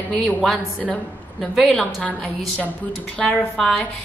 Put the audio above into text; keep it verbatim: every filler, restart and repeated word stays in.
Maybe once in a, in a very long time I use shampoo to clarify.